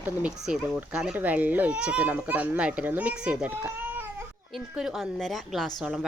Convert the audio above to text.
ഒന്ന് മിക്സ് ചെയ്ത് കൊടുക്കുക. എന്നിട്ട് വെള്ളം ഒഴിച്ചിട്ട് നമുക്ക് നന്നായിട്ടൊന്ന് മിക്സ് ചെയ്തെടുക്കാം. എനിക്കൊരു 1.5 ഗ്ലാസ്സോളം.